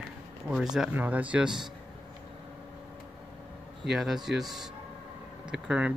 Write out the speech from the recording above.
Or is that, no, that's just, yeah, that's just the current.